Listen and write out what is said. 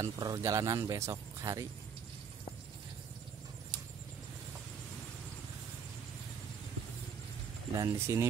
Perjalanan besok hari. Dan di sini